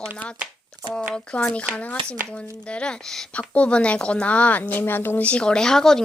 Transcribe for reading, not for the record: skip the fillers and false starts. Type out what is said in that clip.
교환이 가능하신 분들은 바꿔 보내거나 아니면 동시거래 하거든요.